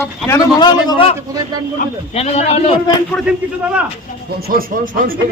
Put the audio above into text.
কেন ধরা হলো দাদা? কোথায় প্ল্যান করেছিলেন? কেন ধরা হলো? প্ল্যান করেছেন কিছু দাদা? শোন শোন শোন।